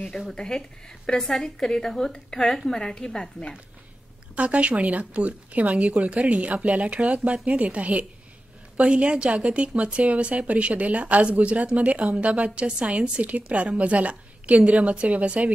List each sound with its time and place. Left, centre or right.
0.3 s a woman's voice: centre
4.4 s a woman's voice: right